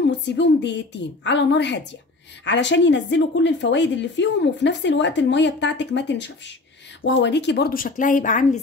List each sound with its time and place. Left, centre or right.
0.1 s a woman's voice: left